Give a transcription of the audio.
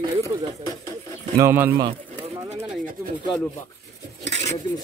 Normalement. Normalement nga nalinga mpe moto alobaka.